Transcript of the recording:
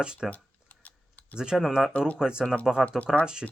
Бачите? Звичайно, вона рухається набагато краще.